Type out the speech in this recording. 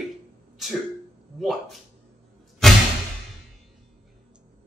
2, 1.